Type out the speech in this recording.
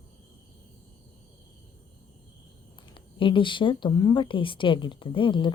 ಈ ಡಿಶ್ ತುಂಬ ಟೇಸ್ಟಿಯಾಗಿರ್ತದೆ, ಎಲ್ಲರೂ.